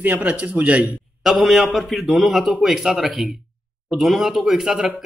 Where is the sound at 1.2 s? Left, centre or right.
Centre.